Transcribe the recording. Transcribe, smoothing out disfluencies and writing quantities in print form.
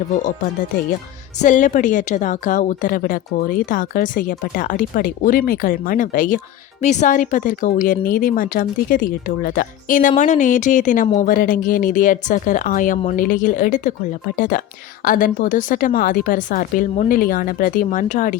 ஒப்பந்தத்தை செல்லுபடியற்றதாக உத்தரவிடக் கோரி தாக்கல் செய்யப்பட்ட அடிப்படை உரிமைகள் மனுவை விசாரிப்பதற்கு உயர் நீதிமன்றம் திகதியிட்டுள்ளது. இந்த மனு நேற்றைய தினம் மூவரடங்கிய நிதியரசகர் ஆயம் முன்னிலையில் எடுத்துக் கொள்ளப்பட்டது. அதன்போது சட்டமா அதிபர் சார்பில் முன்னிலையான பிரதி மன்றாடி.